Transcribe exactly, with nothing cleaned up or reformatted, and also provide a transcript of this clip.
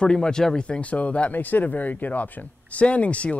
Pretty much everything, so that makes it a very good option. Sanding sealer.